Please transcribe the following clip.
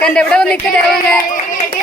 എന്റെ ഇവിടെ വന്ന് നിൽക്ക് ദേവാങ്ക.